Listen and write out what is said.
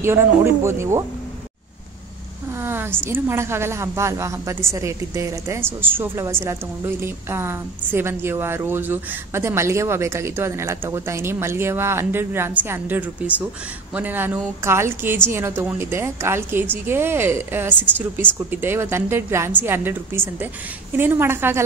ವಿಡಿಯೋನ ನೋಡಿರ್ಬೋದು ನೀವು. ಏನು ಮಾಡೋಕ್ಕಾಗಲ್ಲ, ಹಬ್ಬ ಅಲ್ವಾ, ಹಬ್ಬ ದಿವಸ ರೇಟ್ ಇದ್ದೇ ಇರುತ್ತೆ. So show flowers ಎಲ್ಲ ತೊಗೊಂಡು ಇಲ್ಲಿ ಸೇವಂತಿಗೆ ಹೂವು, ರೋಸು ಮತ್ತು ಮಲ್ಲಿಗೆ ಹೂವು ಬೇಕಾಗಿತ್ತು, ಅದನ್ನೆಲ್ಲ ತೊಗೋತಾ ಇದೀನಿ. ಮಲ್ಲಿಗೆ ಹೂವು 100 ಗ್ರಾಮ್ಸ್ಗೆ 100 ರುಪೀಸು. ಮೊನ್ನೆ ನಾನು 1/4 kg ಏನೋ ತೊಗೊಂಡಿದ್ದೆ, 1/4 kgಗೆ 60 ರುಪೀಸ್ ಕೊಟ್ಟಿದ್ದೆ. ಇವತ್ತು 100 ಗ್ರಾಮ್ಸ್ಗೆ 100 ರುಪೀಸ್ ಅಂತೆ. ಇನ್ನೇನು ಮಾಡೋಕ್ಕಾಗಲ್ಲ.